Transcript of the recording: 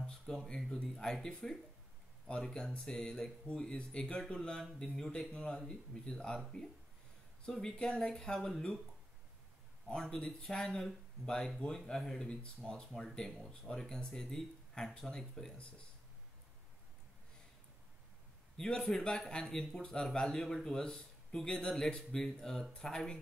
Come into the IT field, or you can say like who is eager to learn the new technology, which is RPA. So we can like have a look onto the channel by going ahead with small, small demos, or you can say the hands-on experiences. Your feedback and inputs are valuable to us. Together, let's build a thriving